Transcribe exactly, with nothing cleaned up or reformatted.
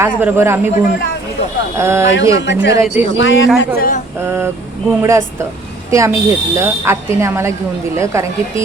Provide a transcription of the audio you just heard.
त्याचबरोबर आम्ही घों अ, हे धनगराची जी अ, घोंगडं असतं ते आम्ही घेतलं. आत्तीने आम्हाला घेऊन दिलं, कारण की ती.